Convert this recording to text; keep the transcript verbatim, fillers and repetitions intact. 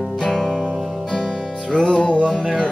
Through a mirror.